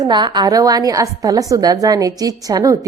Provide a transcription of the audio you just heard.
ना आरव आणि आस्थाला सुद्धा जाण्याची इच्छा नव्हती.